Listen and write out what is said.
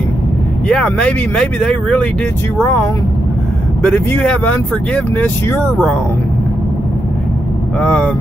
Yeah, maybe they really did you wrong. But if you have unforgiveness, you're wrong.